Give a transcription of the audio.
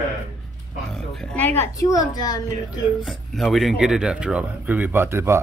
Okay. Now I got two of the Mimikyus. No, we didn't get it after all, because we bought the box.